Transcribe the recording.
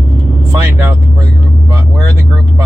Find out where the group.